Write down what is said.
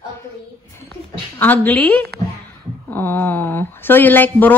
Ugly. Ugly? Oh. So you like